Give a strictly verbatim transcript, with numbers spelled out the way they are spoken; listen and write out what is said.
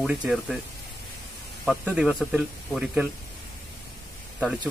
കൂടി ചേർത്ത് പത്ത് ദിവസത്തിൽ ഒരിക്കൽ തളിച്ചു.